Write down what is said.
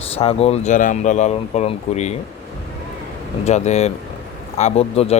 ছাগল যারা আমরা লালন পালন করি, যাদের আবদ্ধ।